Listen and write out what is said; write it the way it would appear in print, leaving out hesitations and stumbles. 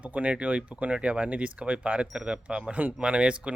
కప్పుకునేటివి ఇప్పుకునేటివి అవన్నీ తీసుకుపోయి పారేస్తారు తప్ప మనం వేసుకున్న.